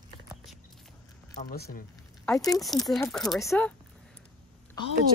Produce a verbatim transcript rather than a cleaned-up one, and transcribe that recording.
I'm listening. I think since they have Carissa, Oh.